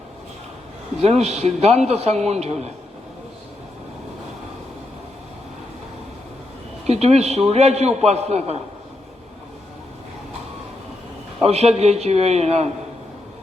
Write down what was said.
जणू सिद्धांत सांगून ठेवला की तुम्ही सूर्याची उपासना करा, औषध घ्यायची वेळ येणार नाही.